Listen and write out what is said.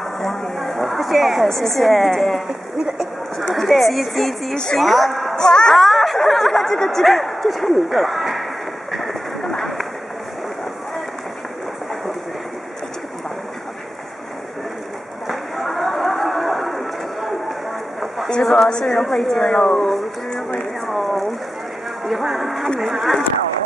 谢谢，谢谢。那个哎，这个这个，哇！这个，就差你一个了。干嘛？对对对，哎，这个很棒。这个生日会见喽！生日会见喽！以后看你们上手。